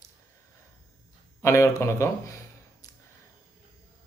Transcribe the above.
அனைவருக்கும் வணக்கம்.